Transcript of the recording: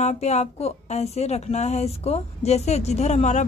यहाँ पे आपको ऐसे रखना है इसको, जैसे जिधर हमारा।